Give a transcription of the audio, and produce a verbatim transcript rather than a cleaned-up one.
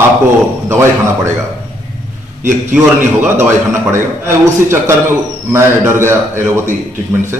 आपको दवाई खाना पड़ेगा, ये क्योर नहीं होगा, दवाई खाना पड़ेगा। मैं उसी चक्कर में मैं डर गया एलोपैथी ट्रीटमेंट से।